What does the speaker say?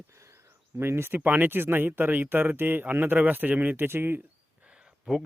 म्हणजे नुसती पाण्याचीच नाही तर इतर ते अन्नद्रव्य असते जमिनीत, त्याची भूक.